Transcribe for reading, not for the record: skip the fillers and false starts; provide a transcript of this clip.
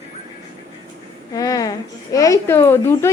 হ্যাঁ, এই তো দুটো।